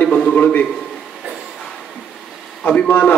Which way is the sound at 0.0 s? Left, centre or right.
Left.